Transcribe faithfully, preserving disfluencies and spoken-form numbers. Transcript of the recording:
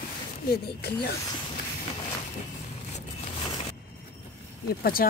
ये देखिए, ये पचास।